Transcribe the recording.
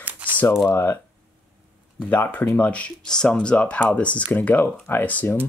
So that pretty much sums up how this is going to go, I assume.